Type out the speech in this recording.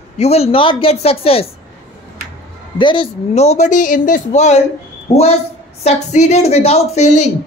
You will not get success. There is nobody in this world who has succeeded without failing.